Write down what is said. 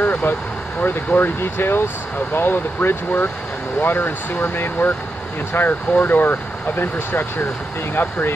About more of the gory details of all of the bridge work and the water and sewer main work, the entire corridor of infrastructure being upgraded.